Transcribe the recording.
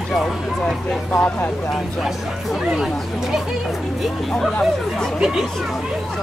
Joe, Bob had Joe. Oh, that was.